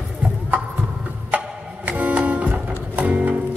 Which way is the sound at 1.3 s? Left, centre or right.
Right.